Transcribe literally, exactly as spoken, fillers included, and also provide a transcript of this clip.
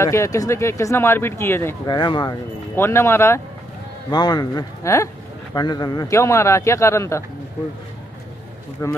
क्या, किसने किसने मारपीट की है? गया मार। कौन ने मारा है? बामन ने। हैं? पंडित ने। क्यों मारा, क्या कारण था? कोई।